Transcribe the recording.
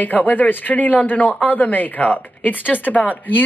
Makeup, whether it's Trinny London or other makeup, it's just about